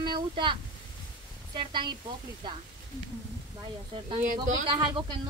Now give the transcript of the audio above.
Me gusta ser tan hipócrita. Vaya, ser tan hipócrita es algo que no.